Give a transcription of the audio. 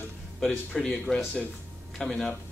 But it's pretty aggressive coming up.